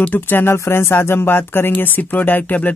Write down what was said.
YouTube channel. Friends, आज हम बात करेंगे सिप्रोडैक टैबलेट।